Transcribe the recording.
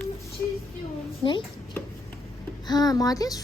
Şey istiyorum. Ne? Ha, maden.